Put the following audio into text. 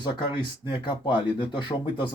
Закорыстные копалины, то що ми-то.